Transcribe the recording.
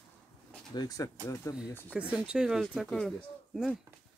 Da, exact, da, mă, ia să Că sunt ceilalți acolo. Da.